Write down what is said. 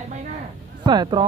ខ្សែត្រ